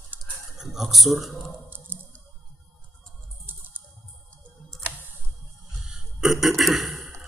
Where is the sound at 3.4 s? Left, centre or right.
Right.